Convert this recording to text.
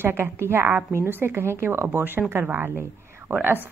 कहती है आप मीनू से कहें कि वो अबॉर्शन करवा ले और।